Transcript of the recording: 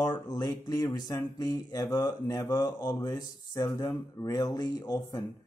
Lately, recently, ever, never, always, seldom, rarely, often.